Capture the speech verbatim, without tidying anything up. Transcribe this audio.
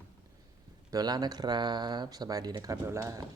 เบลล่านะครับ สบายดีนะครับเบลล่า